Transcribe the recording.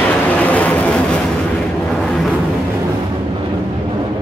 (no speech)